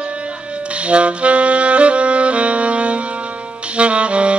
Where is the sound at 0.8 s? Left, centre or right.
Right.